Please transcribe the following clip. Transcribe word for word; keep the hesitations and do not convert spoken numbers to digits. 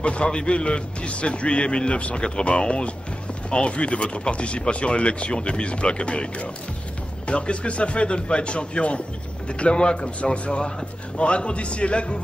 Votre arrivée le dix-sept juillet mille neuf cent quatre-vingt-onze, en vue de votre participation à l'élection de Miss Black America. Alors qu'est-ce que ça fait de ne pas être champion? Dites-le moi, comme ça on saura. On raconte ici et là que vous